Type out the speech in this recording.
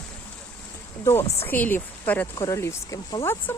До схилів перед королівським палацом.